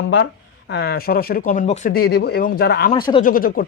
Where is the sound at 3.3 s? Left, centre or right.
Left.